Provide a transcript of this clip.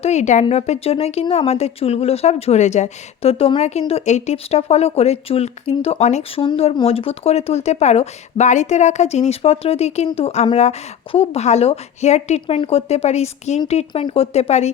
তো এই ড্যান্ড্রফের জন্যই কিন্তু আমাদের চুলগুলো সব ঝরে যায়। তো তোমরা কিন্তু এই টিপসটা ফলো করে চুল কিন্তু অনেক সুন্দর মজবুত করে তুলতে পারো। বাড়িতে রাখা জিনিসপত্র দিয়ে কিন্তু আমরা খুব ভালো হেয়ার ট্রিটমেন্ট করতে পারি, স্কিন ট্রিটমেন্ট করতে পারি।